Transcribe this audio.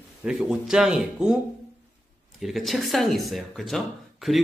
이렇게 옷장이 있고 이렇게 책상이 있어요. 그죠? 그리고